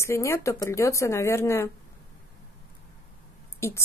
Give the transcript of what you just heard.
Если нет, то придется, наверное, идти.